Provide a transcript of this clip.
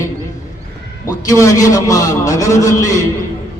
ಮುಖ್ಯವಾಗಿ ನಮ್ಮ ನಗರದಲ್ಲಿ.